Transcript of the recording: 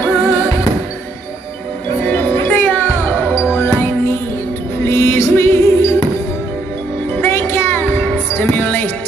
They are all I need to please me. They can stimulate.